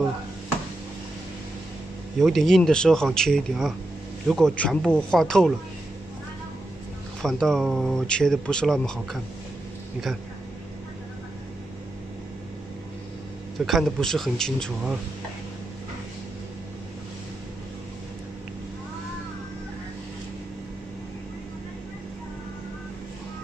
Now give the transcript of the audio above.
有点硬的时候好切一点啊，如果全部化透了，反倒切的不是那么好看。你看，这看的不是很清楚啊。